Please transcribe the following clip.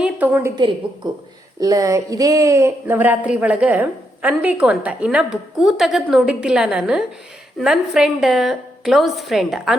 ತೊಗೊಂಡಿದ್ದೆ ರೀ ಬುಕ್ಕು. ಇದೇ ನವರಾತ್ರಿ ಒಳಗೆ ಅನ್ಬೇಕು ಅಂತ. ಇನ್ನು ಬುಕ್ಕೂ ತೆಗೆದು ನೋಡಿದ್ದಿಲ್ಲ ನಾನು. ನನ್ನ friend, close friend.